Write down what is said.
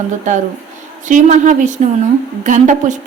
పొందుతారు. శ్రీ మహావిష్ణువును గంధ పుష్ప.